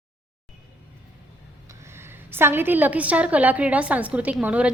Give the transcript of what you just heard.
सांगलीतील lucky star कला क्रीडा सांस्कृतिक मनोरंजन.